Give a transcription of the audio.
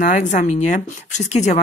Na egzaminie wszystkie działania.